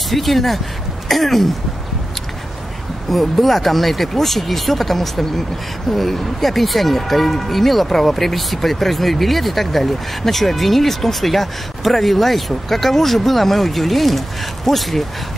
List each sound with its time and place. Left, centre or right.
0.1 s speech: centre
3.1 s speech: centre